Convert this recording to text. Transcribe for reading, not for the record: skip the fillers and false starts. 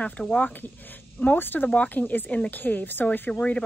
Have to walk. Most of the walking is in the cave, so if you're worried about